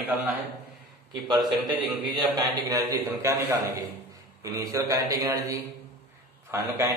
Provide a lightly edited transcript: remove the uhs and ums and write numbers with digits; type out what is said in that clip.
निकालना है कि percentage increase of kinetic energy हम क्या निकालेंगे, initial kinetic energy, final kinetic.